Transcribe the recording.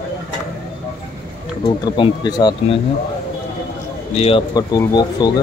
Rotor pump के साथ में है। ये आपका टूल बॉक्स हो गया।